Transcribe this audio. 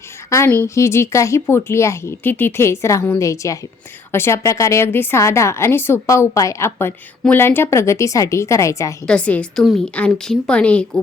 आणि ही जी काही पोटली आहे ती तिथेच राहून द्यायची आहे. अशा प्रकारे अगदी साधा आणि सोपा उपाय आपण मुलांच्या प्रगतीसाठी करायचा आहे. तसेच तुम्ही आणखीन पण एक.